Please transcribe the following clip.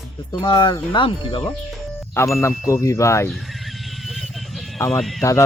তো তোমার নাম কি বাবা? আমার নাম কবি ভাই। আমার দাদা।